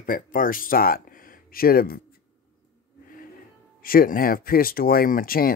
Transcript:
At first sight. Shouldn't have pissed away my chance.